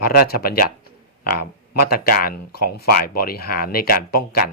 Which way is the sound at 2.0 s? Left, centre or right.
Left.